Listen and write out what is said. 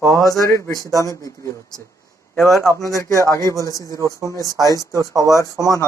6000-এর বেশি দামে বিক্রি হচ্ছে। এবার আপনাদেরকে আগেই বলেছি যে রসুনের সাইজ তো সবার সমান।